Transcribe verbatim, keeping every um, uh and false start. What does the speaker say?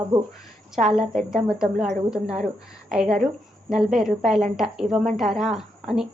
చాలా పెద్ద మొత్తంలో అడుగుతున్నారు అయ్యగారు, నలభై రూపాయలంట, ఇవ్వమంటారా అని.